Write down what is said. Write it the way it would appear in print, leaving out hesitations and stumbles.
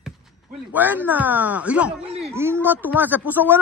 Buena. Mira, inga tu madre, se puso bueno.